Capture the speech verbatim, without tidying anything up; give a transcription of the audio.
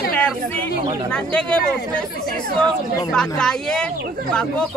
Merci na ndenge bopesi biso bakaye bakoko.